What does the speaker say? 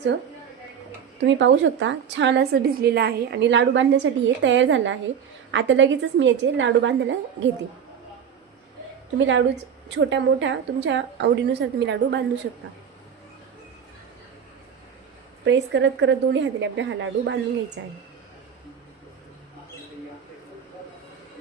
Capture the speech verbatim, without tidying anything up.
तुम्ही पाहू शकता छान असं भिजलेलं आहे आणि लाडू बांधण्यासाठी हे तयार झालं आहे. आता लगेचच मी याचे लाडू बांधायला घेते. तुम्ही लाडू छोटा मोठा तुमच्या आवडीनुसार तुम्ही लाडू बांधू शकता. प्रेस करत करत दोन्ही हाताने आपला हा लाडू बांधून घ्यायचा आहे.